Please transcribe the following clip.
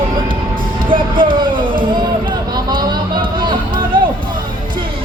Rapper. มามามามามาเร็ว